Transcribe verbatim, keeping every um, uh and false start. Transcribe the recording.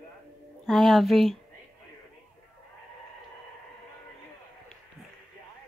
Hi, Aubrey.